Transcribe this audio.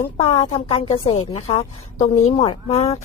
ยงปลาทำการเกษตรนะคะ ตรงนี้เหมาะมาก